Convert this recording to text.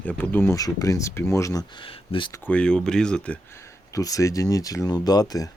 Я подумав, що, в принципі, можна десь такої обрізати. Тут соєдинительну дати.